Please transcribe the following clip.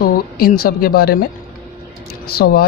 तो इन सब के बारे में। सो।